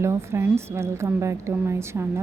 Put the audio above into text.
Hello friends, welcome back to my channel.